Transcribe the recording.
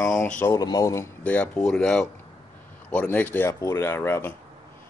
On solar motor. Day I pulled it out, or the next day I pulled it out rather.